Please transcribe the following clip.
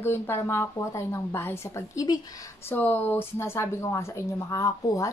Gawin para makakuha tayo ng bahay sa Pag-IBIG. So, sinasabi ko nga sa inyo, makakakuha.